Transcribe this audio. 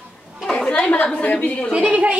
Sini bikhai.